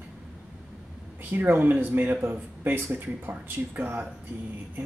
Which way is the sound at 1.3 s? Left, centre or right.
Right.